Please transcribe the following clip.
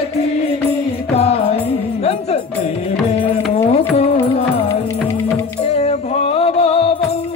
ନେବେ ମୋକୋଲାଇ। ଏ ଭବ।